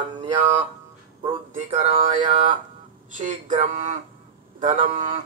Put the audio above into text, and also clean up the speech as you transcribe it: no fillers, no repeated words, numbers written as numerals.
वृद्धिकराय शीघ्रं धनं।